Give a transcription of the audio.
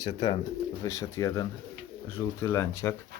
Ten wyszedł jeden żółty lęciak.